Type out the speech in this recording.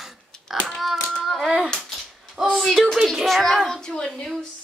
Oh, stupid camera. Traveled to a new